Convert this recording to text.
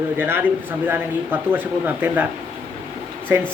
ജനാധിപത്യ സംവിധാനങ്ങളിൽ 10 വർഷം കൂടുമ്പോൾ നടത്തേണ്ട.